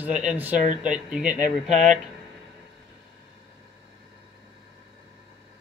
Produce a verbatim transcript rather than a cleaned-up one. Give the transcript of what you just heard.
The insert that you get in every pack.